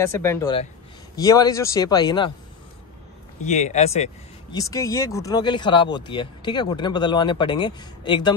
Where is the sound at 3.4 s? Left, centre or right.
Centre.